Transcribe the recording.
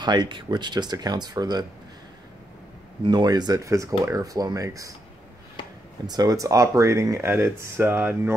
Hike, which just accounts for the noise that physical airflow makes. And so it's operating at its